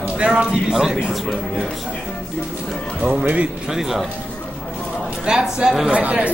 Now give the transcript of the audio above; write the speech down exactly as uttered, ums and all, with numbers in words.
They're on T V six. I don't think it's what it is. Oh, maybe try these out. That's seven right there.